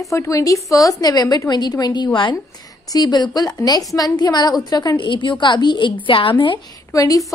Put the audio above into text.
For 21 November 2021। जी बिल्कुल, next month ही हमारा Uttarakhand APO का भी एग्जाम है। 21।